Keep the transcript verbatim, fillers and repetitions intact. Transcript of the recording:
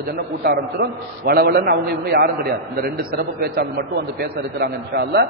ஜன கூட்ட ஆரம்பிச்சிடும். வளவளன்னு அவங்க இவங்க யாரும் கிடையாது. இந்த ரெண்டு சிறப்பு பேச்சாளர் மட்டும் வந்து பேச இருக்கிறாங்க இன்ஷா அல்லாஹ்.